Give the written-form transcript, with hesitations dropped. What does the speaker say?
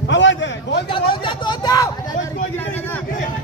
आवाज आहे. दोन धाव, दोन धाव, दोन धाव. कोच, कोच, इकडे, इकडे, इकडे.